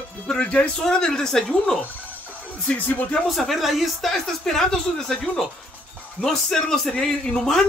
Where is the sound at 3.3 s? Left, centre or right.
Centre.